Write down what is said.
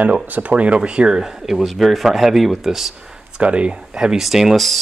And supporting it over here, it was very front heavy with this. It's got a heavy stainless